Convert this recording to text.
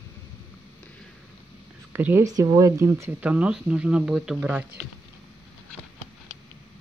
Скорее всего, один цветонос нужно будет убрать.